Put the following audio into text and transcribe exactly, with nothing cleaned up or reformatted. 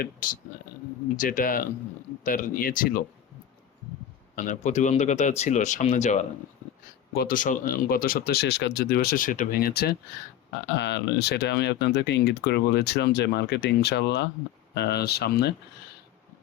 যেটা তার ইয়ে ছিল, মানে প্রতিবন্ধকতা ছিল সামনে যাওয়ার, গত গত সপ্তাহের শেষ কার্য দিবসে সেটা ভেঙেছে। আর সেটা আমি আপনাদেরকে ইঙ্গিত করে বলেছিলাম যে মার্কেট ইনশাল্লাহ সামনে।